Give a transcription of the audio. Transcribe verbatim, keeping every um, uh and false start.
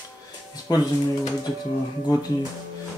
Используем ее уже где-то год и.